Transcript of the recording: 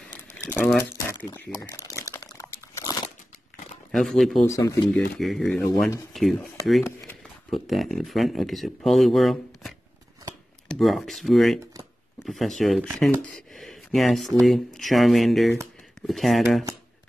So our last package here. Hopefully pull something good here. Here we go. 1, 2, 3. Put that in front. Okay, so Poliwhirl, Brock's Grit, Professor Oak's Hint, Gastly, Charmander, Rattata,